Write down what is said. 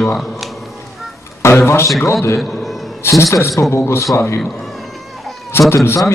Ale wasze gody cysters pobłogosławił. Zatem.